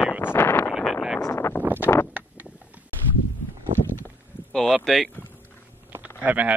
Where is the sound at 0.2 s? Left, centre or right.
Left.